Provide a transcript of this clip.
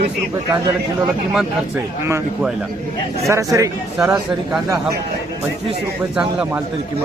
20 रुपये कांद्याला किलोला किमान खर्च आहे पिकवायला. सरासरी? सरासरी कांदा हा 25 रुपये चांगला माल तरी किमान.